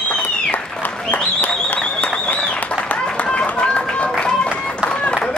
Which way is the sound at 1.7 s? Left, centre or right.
Left.